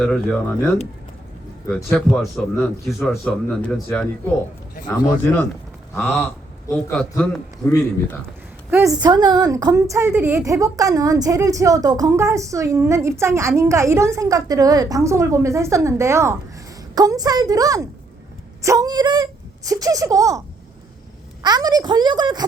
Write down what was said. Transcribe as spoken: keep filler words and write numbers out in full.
를 제한하면 그 체포할 수 없는, 기소할 수 없는 이런 제한이 있고 나머지는 다 똑같은 국민입니다. 그래서 저는 검찰들이 대법관은 죄를 지어도 검거할 수 있는 입장이 아닌가 이런 생각들을 방송을 보면서 했었는데요. 검찰들은 정의를 지키시고 아무리 권력을